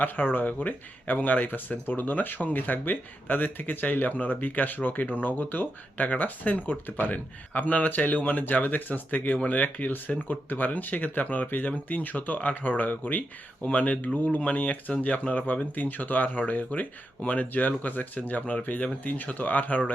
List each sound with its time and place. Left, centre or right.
0.0 s speech: left